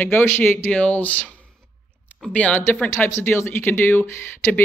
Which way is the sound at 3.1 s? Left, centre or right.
Left.